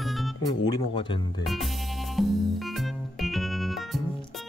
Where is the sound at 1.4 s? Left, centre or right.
Centre.